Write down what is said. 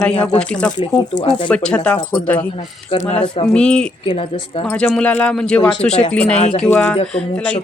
ह्या गोष्टीचा खूप खूप पश्चाताप होत आहे. मला मी केलाच असता. माझ्या मुलाला म्हणजे वाचू शकली नाही किंवा त्याला.